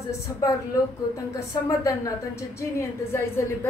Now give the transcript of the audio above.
सबार लोक तांकां समाधान ना, तांच्या जिणेंत जाय जाली.